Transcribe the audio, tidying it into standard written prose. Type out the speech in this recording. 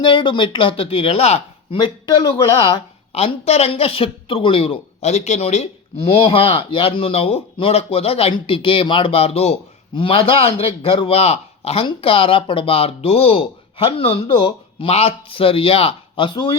12 ಮೆಟ್ಲು ಹತ್ತುತ್ತೀರಲ್ಲ, ಮೆಟ್ಟಲುಗಳ ಅಂತರಂಗ ಶತ್ರುಗಳು ಇವರು. ಅದಕ್ಕೆ ನೋಡಿ, ಮೋಹ, ಯಾರನ್ನು ನಾವು ನೋಡಕ್ಕೆ ಹೋದಾಗ ಅಂಟಿಕೆ ಮಾಡಬಾರ್ದು. ಮದ ಅಂದರೆ ಗರ್ವ, ಅಹಂಕಾರ ಪಡಬಾರ್ದು. 11 ಮಾತ್ಸರ್ಯ, ಅಸೂಯೆ.